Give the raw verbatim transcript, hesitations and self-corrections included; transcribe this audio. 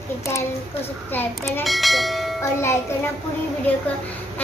Channel को subscribe करना और लाइक करना पूरी वीडियो को।